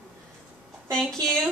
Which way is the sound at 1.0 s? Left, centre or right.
Centre.